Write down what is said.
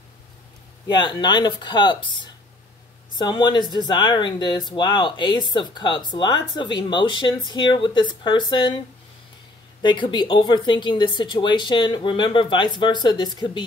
Yeah, Nine of Cups. Someone is desiring this. Wow, Ace of Cups. Lots of emotions here with this person. They could be overthinking this situation. Remember, vice versa, this could be